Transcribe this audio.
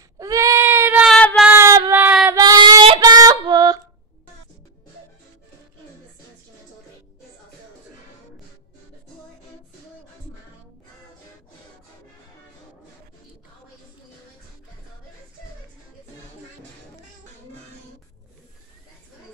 In this instrumental is also the floor and ceiling are mine. You always knew it. That's all there is to it. It's mine, mine, mine. That's what I.